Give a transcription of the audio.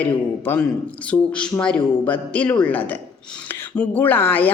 രൂപം, സൂക്ഷ്മരൂപത്തിലുള്ളത്. മുകുളായ.